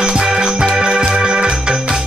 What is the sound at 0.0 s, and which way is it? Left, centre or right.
Music, centre.